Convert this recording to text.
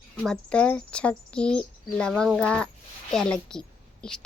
ಮತ್ತು ಚಕ್ಕೆ, ಲವಂಗ, ಏಲಕ್ಕಿ ಇಷ್ಟು.